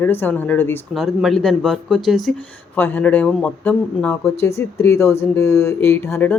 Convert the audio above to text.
700 తీసుకున్నారు. మళ్ళీ దాని వర్క్ వచ్చేసి 500 ఏమో. మొత్తం నాకు వచ్చేసి 3800.